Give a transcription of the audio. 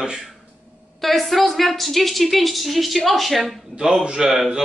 To jest rozmiar 35-38. Dobrze.